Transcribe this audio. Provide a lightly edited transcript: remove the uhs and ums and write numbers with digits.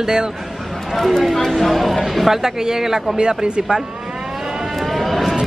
El dedo. Falta que llegue la comida principal.